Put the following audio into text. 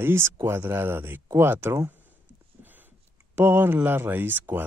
Raíz cuadrada de 4 por la raíz cuadrada.